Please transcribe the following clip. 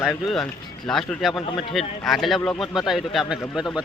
Live જોયું અને last સુધી આપણને તમે ઠેઠ આગળના બ્લોગમાં જ બતાવ્યું હતું કે આપણે ગબ્બર તો.